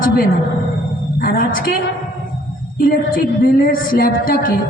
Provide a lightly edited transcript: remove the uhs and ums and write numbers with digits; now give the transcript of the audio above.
বাঁচবে না। আর আজকে ইলেকট্রিক বিলের স্ল্যাবটাকে।